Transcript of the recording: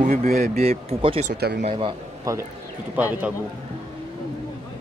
Pourquoi tu es sorti avec Maëva? Plutôt pas avec ta go?